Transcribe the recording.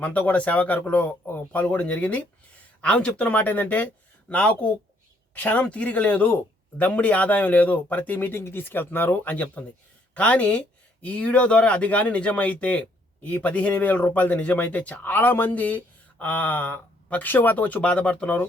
మనతో కూడా సేవా కార్యక్రమంలో పాల్గొనడం జరిగింది. ఆమె చెప్తున్న మాట ఏంటంటే, నాకు క్షణం తీరిక లేదు, దమ్ముడి ఆదాయం లేదు, ప్రతి మీటింగ్కి తీసుకెళ్తున్నారు అని చెప్తుంది. కానీ ఈ వీడియో ద్వారా అది కానీ నిజమైతే, ఈ 15,000 రూపాయలది నిజమైతే చాలామంది పక్షవాత వచ్చి బాధపడుతున్నారు.